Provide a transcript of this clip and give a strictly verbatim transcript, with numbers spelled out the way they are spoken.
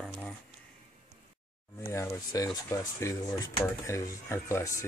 Or not. For me, I would say this Class D, the worst part is, or Class C.